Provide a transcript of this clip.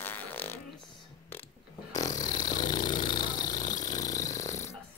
A face. A